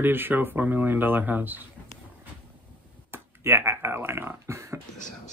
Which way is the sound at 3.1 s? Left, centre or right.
Right.